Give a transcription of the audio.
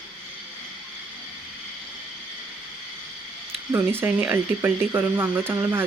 दोन्ही साईडनी अलटीपलटी करून वांगं चांगलं.